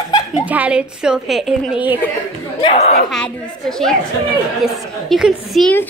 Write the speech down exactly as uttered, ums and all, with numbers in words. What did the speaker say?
You tell it's so hitting me. Just the head of the sheep. Yes, you can see.